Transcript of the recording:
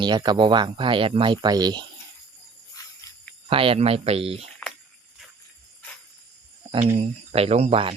นี้แอดก็บ่ว่างพาแอดใหม่ไป โรงพยาบาล